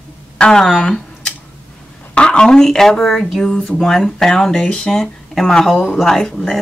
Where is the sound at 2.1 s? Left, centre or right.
Centre.